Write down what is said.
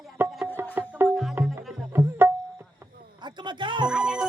அக்கமக்கா.